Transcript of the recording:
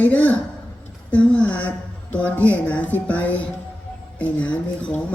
เด้อแต่ว่าก่อนที่ไอ้หลานสิไป ไอ้หลานมีของ